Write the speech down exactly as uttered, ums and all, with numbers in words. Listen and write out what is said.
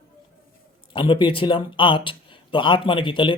আমরা পেয়েছিলাম আট। তো আট মানে কি তাহলে?